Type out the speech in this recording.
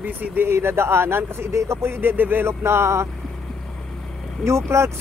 BCDA na daanan kasi ito po yung i-develop na New Clark.